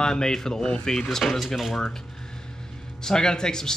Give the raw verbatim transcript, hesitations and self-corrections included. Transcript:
I made for the oil feed. This one isn't gonna work. So I gotta take some